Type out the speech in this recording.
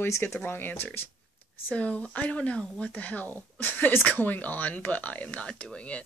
Always get the wrong answers. So, I don't know what the hell is going on, but I am not doing it.